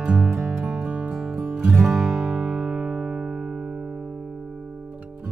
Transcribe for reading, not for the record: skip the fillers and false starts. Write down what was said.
(no speech)